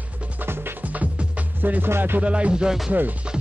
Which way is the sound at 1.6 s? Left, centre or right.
Right.